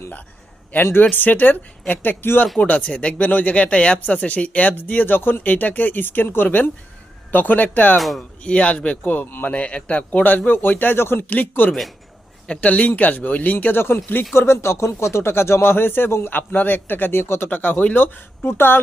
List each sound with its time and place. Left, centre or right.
0.7 s speech: left
2.6 s speech: left
7.9 s speech: centre
8.4 s speech: left
11.3 s speech: left
14.3 s a man's voice: left
17.5 s a man's voice: left